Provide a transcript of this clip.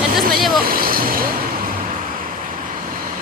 Entonces me llevo.